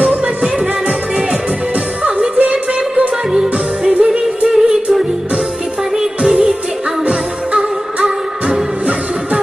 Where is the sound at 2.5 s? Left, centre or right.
Right.